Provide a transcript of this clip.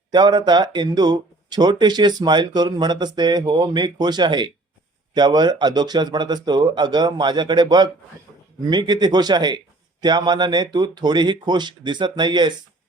त्यावर आता इंदू छोटीशी स्माईल करून म्हणत असते, हो, मी खुश आहे. त्यावर अधोक्षज म्हणत असतो, अगं माझ्याकडे बघ, मी किती खुश आहे. त्या मानाने तू थोडीही खुश दिसत नाहीयेस.